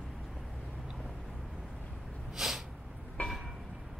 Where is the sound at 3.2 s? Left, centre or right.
Left.